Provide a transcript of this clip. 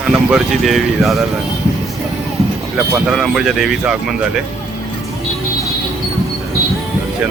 नंबरची देवी दादा, आपल्या 15 नंबरच्या देवीचं आगमन झाले. दर्शन.